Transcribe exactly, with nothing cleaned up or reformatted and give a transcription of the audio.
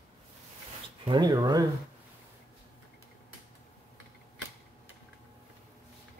There's plenty of room.